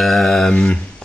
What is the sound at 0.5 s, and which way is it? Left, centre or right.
Speech, centre.